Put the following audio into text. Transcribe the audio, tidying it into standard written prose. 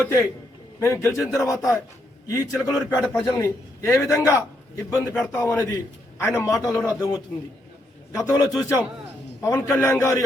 మేము గెలిచిన తర్వాత ఈ చిలకలూరిపేట ప్రజల్ని ఏ విధంగా ఇబ్బంది పెడతామనేది ఆయన మాటల్లోనే అర్థమవుతుంది. గతంలో చూసాం, పవన్ కళ్యాణ్ గారు.